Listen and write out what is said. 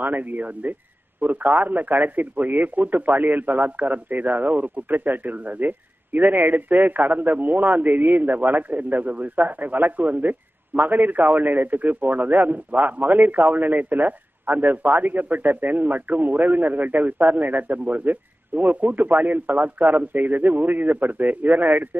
மாணவியை வந்து ஒரு கார்ல கடத்திட்டு போய் கூட்டு பாலியல் பலாத்காரம் செய்ததாக ஒரு குற்றச்சாட்டு இருந்தது. இதனை அடுத்து கடந்த 3ஆம் தேதி இந்த விசாரணை வழக்கு வந்து மகளிர் காவல் நிலையத்துக்கு போனது. அந்த மகளிர் காவல் நிலையத்துல அந்த பாதிக்கப்பட்ட பெண் மற்றும் உறவினர்கள்ட்ட விசாரணை நடத்தும் பொழுது இவங்க கூட்டு பாலியல் பலாத்காரம் செய்தது உறுதிப்படுத்து. இதனை அடுத்து